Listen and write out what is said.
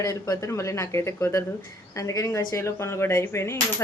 వెళ్ళిపోతారు, మళ్ళీ నాకైతే కుదరదు. అందుకని ఇంకా చేలో పనులు కూడా అయిపోయినాయి. ఇంకా.